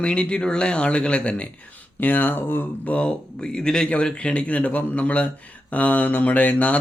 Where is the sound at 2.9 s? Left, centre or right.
Centre.